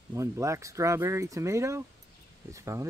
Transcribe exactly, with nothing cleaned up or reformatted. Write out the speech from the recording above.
One black strawberry tomato has found